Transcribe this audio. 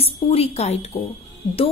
इस पूरी काइट को दो।